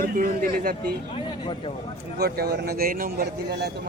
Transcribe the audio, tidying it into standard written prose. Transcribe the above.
पिळून दिली जाते. गोट्यावरनं गाई नंबर दिलेला आहे तुम्हाला.